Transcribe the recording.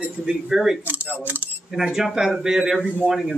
It to be very compelling, and I jump out of bed every morning and